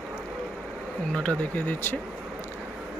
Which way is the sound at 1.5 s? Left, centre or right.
Left.